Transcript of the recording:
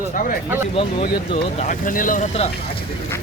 ಬಂದು ಹೋಗಿದ್ದು ದಾಖಲೆನಿಲ್ಲ ಅವ್ರ ಹತ್ರ.